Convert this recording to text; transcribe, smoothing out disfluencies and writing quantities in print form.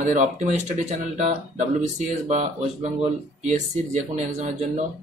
আমাদের optimise study চ্যানেলটা WBCS বা ওয়েস্ট বেঙ্গল পিএসসির যে কোনো এক্সামের জন্য।